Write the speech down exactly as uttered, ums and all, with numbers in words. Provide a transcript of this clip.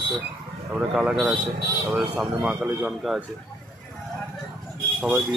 তারপরে কালাকার আছে, তারপরে সামনে মা কালী জনকা আছে। সবাই।